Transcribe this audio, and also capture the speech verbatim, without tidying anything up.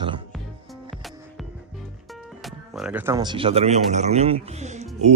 Bueno, acá estamos y ya terminamos la reunión. Hubo